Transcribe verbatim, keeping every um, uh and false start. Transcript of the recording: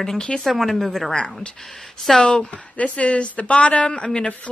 In case I want to move it around. So this is the bottom. I'm gonna flip.